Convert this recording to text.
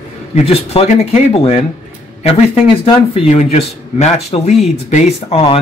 You're just plugging the cable in. Everything is done for you, and just match the leads based on